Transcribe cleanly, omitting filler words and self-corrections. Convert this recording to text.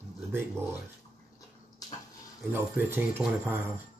The big boys. You know, 15, 20 pounds.